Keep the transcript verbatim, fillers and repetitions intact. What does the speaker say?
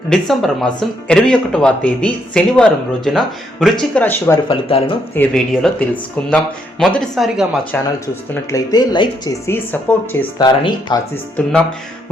December మాసం ఇరవై ఒకటవ తేదీ శనివారం రోజున వృశ్చిక రాశి వారి ఫలితాలను ఈ వీడియోలో తెలుసుకుందాం. మొదటిసారిగా మా ఛానల్ చూస్తున్నట్లయితే లైక్ చేసి సపోర్ట్ చేస్తారని ఆశిస్తున్నాం.